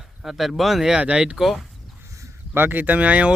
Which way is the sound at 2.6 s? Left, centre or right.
Right.